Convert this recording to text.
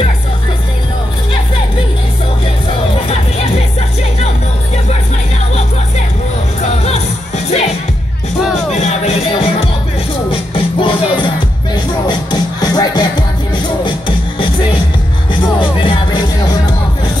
So I stay low. FAB and so ghetto. Copy and paste such no. Your verse might not walk across that room. Tick, boom. And I really care when my bump into. Bulldozer, big room. Right back on to the door. Tick, boom. And I really care when my bump into.